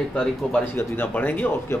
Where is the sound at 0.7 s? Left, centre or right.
Left.